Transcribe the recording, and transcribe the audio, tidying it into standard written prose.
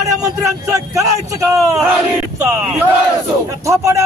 मंत्र्यांचं करायचं का? थापाड्या.